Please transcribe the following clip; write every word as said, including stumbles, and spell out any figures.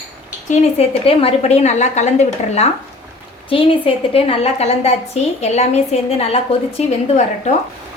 சீனி சேர்த்துட்டு மறுபடியும் நல்லா கலந்து விட்டுறலாம். சீனி சேர்த்துட்டு நல்லா கலந்தாச்சு. எல்லாமே சேர்ந்து நல்லா கொதித்து வெந்து வரட்டும்.